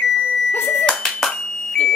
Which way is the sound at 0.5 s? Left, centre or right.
Left.